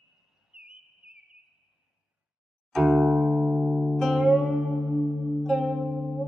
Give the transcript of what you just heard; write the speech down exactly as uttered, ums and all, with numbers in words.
(no speech)